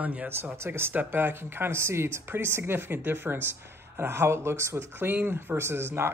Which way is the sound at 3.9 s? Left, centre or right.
Right.